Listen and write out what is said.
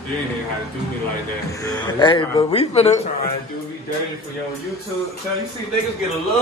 You ain't even have to do me like that, girl. Hey, but we finna try to do me dirty for your YouTube channel. You see niggas get a little.